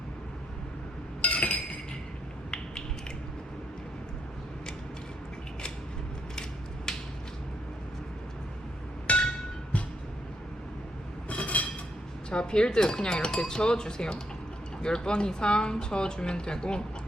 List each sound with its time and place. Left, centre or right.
1.2 s clink: left
6.9 s finger snapping: centre
9.1 s clink: left
11.3 s a sound: left
12.3 s speech: left